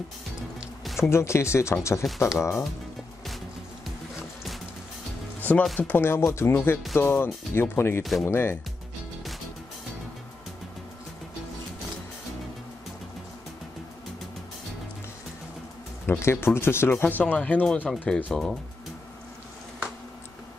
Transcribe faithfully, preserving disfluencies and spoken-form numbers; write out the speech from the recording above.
충전 케이스에 장착했다가 스마트폰에 한번 등록했던 이어폰이기 때문에 이렇게 블루투스를 활성화해 놓은 상태에서.